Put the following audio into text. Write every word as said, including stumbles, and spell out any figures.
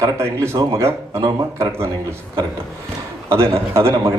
ಕರೆಕ್ಟಾ ಇಂಗ್ಲೀಷು ಮಗ ಅನೋಮ? ಕರೆಕ್ಟ್ ತಾನೆ ಇಂಗ್ಲೀಷ್? ಕರೆಕ್ಟ್. ಅದೇನಾ ಅದೇನಾ ಮಗನೇ?